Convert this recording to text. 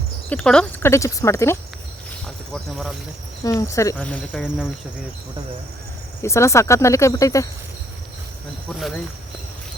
ಕಿತ್ಕೊಡು, ಕಡ್ಡಿ ಚಿಪ್ಸ್ ಮಾಡ್ತೀನಿ. ಕಿತ್ಕೊಡ್ತೀನಿ ಬರಲ್ಲಿ. ಹ್ಞೂ, ಸರಿ. ನೆಲ್ಲಿಕಾಯಿ ವಿಷಯ ಎಷ್ಟು ಬಿಟ್ಟದೆ. ಈ ಸಲ ಸಖತ್ ನಲ್ಲಿಕಾಯಿ ಬಿಟ್ಟೈತೆ. ವೆಂಕಟಪುರ್ನಲ್ಲಿ.